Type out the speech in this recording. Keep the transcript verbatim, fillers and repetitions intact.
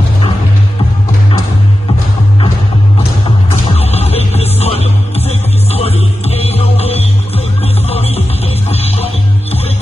Take this money, take this money, ain't no way you can take this money, take this money.